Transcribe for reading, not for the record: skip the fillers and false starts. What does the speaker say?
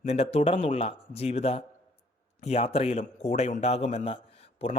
നിന്റെ തുടർന്നുള്ള ജീവിത യാത്രയിലും കൂടെയുണ്ടാകുമെന്ന് പൂർണ്ണ.